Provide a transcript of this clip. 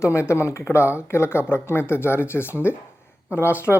అయితే మనకి ఇక్కడ కీలక ప్రకటన అయితే జారీ చేసింది. రాష్ట్ర.